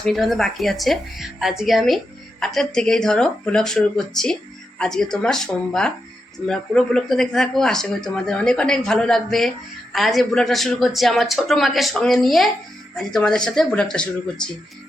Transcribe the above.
Minute মতো বাকি আছে। আজকে আমি 8টার থেকেই ধরো ব্লগ শুরু করছি। আজকে তোমার সোমবার, তোমরা পুরো ব্লগটা দেখতে থাকো, আশা করি তোমাদের অনেক অনেক ভালো লাগবে। আর আজকে ব্লগটা শুরু করছি আমার ছোটো মাকে সঙ্গে নিয়ে। আজ তোমাদের সাথে ব্লগটা শুরু করছি।